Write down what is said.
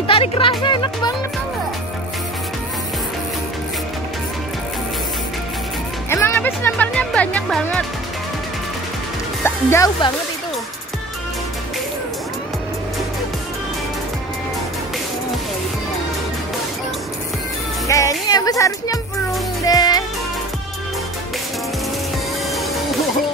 Tarik rasa enak banget tau gak? Emang habis lemparnya banyak banget. Jauh banget itu. Kayaknya habis harus nyemplung deh.